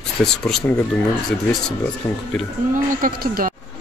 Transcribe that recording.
Кстати, в прошлом году мы за 220, по-моему, купили. Ну, мы как-то да.